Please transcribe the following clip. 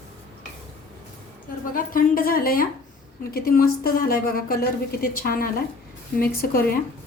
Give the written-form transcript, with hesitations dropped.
तर बघा थंड झालं या आणि किती मस्त झालाय बघा, कलर बी किती छान आलाय. मिक्स करूया.